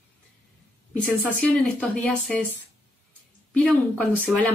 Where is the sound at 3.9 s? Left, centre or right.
Centre.